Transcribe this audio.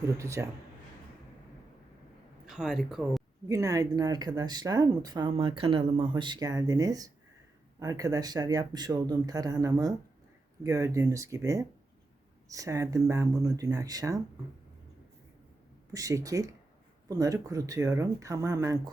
Kurutacağım. Harika oldu. Günaydın arkadaşlar. Mutfağıma, kanalıma hoş geldiniz. Arkadaşlar, yapmış olduğum tarhanamı gördüğünüz gibi serdim ben bunu dün akşam. Bu şekil bunları kurutuyorum. Tamamen.